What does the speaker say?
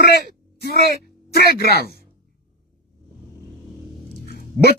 Très, très, très grave.